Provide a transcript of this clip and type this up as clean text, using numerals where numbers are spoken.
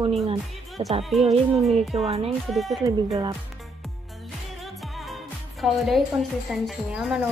Kekuningan, tetapi Yoyik memiliki warna yang sedikit lebih gelap. Kalau dari konsistensinya,